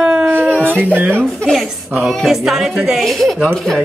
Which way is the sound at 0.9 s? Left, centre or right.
Right.